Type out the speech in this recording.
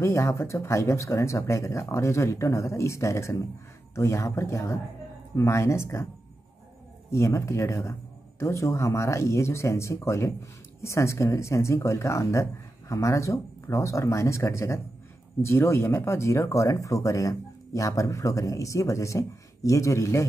यहाँ पर जो 5 amps current supply करेगा और ये जो रिटर्न होगा था इस डायरेक्शन में, तो यहाँ पर क्या होगा, माइनस का EMF create होगा। तो जो हमारा ये जो सेंसिंग कॉइल है, इस सेंसिंग कॉइल का अंदर हमारा जो प्लस और माइनस कट जाएगा, 0 EMF और 0 करंट फ्लो करेगा, यहाँ पर भी फ्लो करेगा। इसी वजह से ये जो रिले।